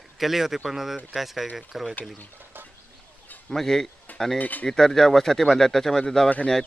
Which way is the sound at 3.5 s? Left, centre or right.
Centre.